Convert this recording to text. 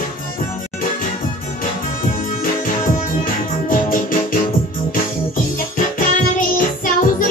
Din depărtare s-auzi.